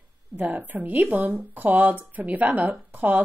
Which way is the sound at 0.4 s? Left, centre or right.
Right.